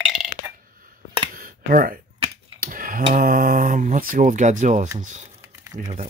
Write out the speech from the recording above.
All right. Let's go with Godzilla since we have that.